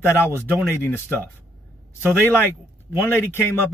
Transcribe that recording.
That I was donating the stuff. So they like, one lady came up.